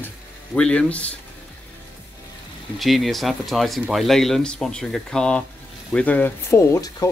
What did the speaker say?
Williams, ingenious advertising by Leyland, sponsoring a car with a Ford.